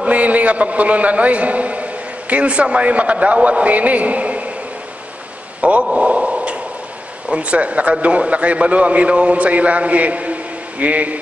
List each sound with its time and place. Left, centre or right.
0.0 s a man's voice: right
5.6 s a man's voice: right
5.9 s a sound: right
7.2 s a man's voice: right